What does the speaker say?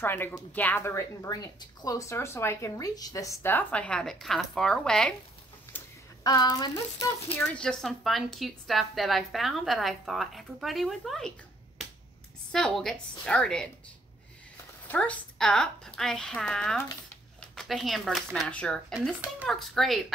Trying to gather it and bring it closer so I can reach this stuff. I have it kind of far away. And this stuff here is just some fun, cute stuff that I found that I thought everybody would like. So we'll get started. First up, I have the Hamburg Smasher, and this thing works great.